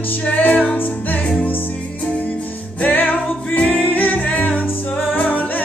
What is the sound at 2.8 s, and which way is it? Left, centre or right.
Music, left.